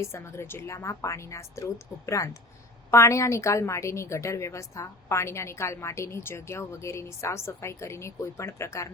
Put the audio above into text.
સમગ્ર જિલ્લામાં પાણીના સ્ત્રોત ઉપરાંત પાણીના નિકાલ માટેની ગટર વ્યવસ્થા, પાણીના નિકાલ માટેની જગ્યાઓ વગેરેની સાફ સફાઈ કરીને કોઈપણ પ્રકારના.